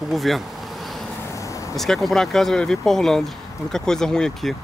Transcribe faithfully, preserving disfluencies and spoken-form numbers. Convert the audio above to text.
Pro governo. Você quer comprar uma casa, vai vir para Orlando. A única coisa ruim aqui.